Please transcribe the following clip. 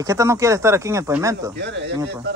Es que esta no quiere estar aquí en el pavimento. No quiere, ella quiere estar.